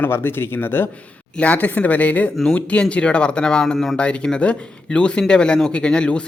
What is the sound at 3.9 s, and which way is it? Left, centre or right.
Speech, centre.